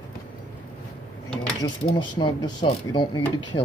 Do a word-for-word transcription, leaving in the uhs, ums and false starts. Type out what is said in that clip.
You'll just wanna snug this up. You don't need to kill.